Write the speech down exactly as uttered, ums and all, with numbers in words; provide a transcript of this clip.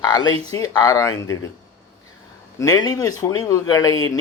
அலைசி ஆராய்ந்திடு. நெளிவு சுழிவுகளை.